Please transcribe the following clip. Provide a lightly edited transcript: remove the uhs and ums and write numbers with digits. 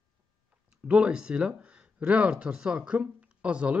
Dolayısıyla R artarsa akım azalır.